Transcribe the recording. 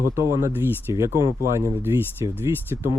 Готова на 200. В якому плані на 200? В 200, тому